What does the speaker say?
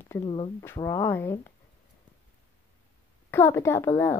Did a little drawing. Comment down below.